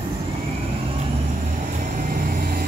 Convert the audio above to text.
(no speech)